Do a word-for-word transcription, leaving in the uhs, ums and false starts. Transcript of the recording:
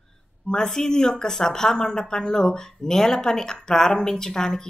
మసీదు యొక్క సభా మండపంలో నేల పని ప్రారంభించటానికి.